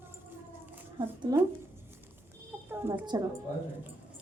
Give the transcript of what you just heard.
হাত তোলো, বাচ্চারা।